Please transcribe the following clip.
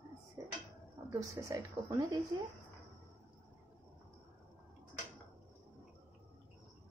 ऐसे। और दूसरे साइड को होने दीजिए।